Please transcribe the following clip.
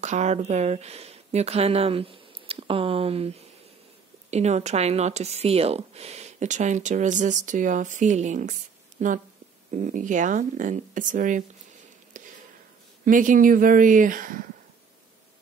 Card where you're kind of, you know, trying not to feel. You're trying to resist to your feelings. Not, yeah, and it's very making you very